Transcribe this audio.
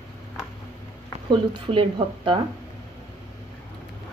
হলুদ ফুলের ভর্তা।